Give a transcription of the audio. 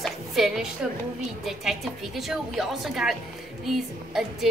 Finish the movie Detective Pikachu. We also got these